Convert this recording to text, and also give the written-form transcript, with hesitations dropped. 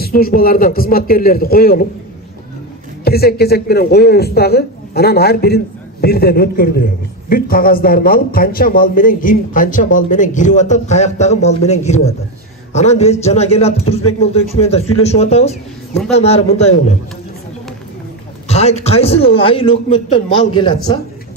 Службалардан кызматкерлерди коелук, кезек кезек менен коебуз дагы, анан ар бирин бирден өткөрдүрөбүз. Бүт кагаздарын алып, канча мал менен ким канча мал менен кирип атат, каяктагы мал менен кирип атат. Анан биз жана келатып Турузбек Молдобекович менен да сүйлөшүп атабыз. Мындан ары мындай болот: кайсы айыл өкмөттөн мал келатса.